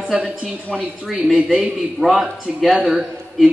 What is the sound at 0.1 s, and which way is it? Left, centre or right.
Speech, centre.